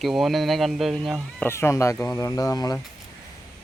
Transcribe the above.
ഓനിതിനെ കണ്ടു കഴിഞ്ഞാൽ പ്രശ്നം ഉണ്ടാക്കും. അതുകൊണ്ട് നമ്മൾ.